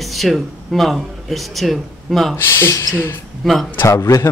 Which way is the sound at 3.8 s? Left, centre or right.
Left.